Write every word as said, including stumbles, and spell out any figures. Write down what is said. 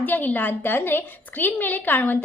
ಇಲ್ಲ ಅಂತ ಅಂದರೆ ಸ್ಕ್ರೀನ್ ಮೇಲೆ ಕಾಣುವಂಥ.